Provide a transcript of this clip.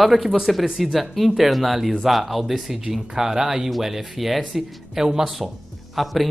Palavra que você precisa internalizar ao decidir encarar aí o LFS é uma só: aprendizado.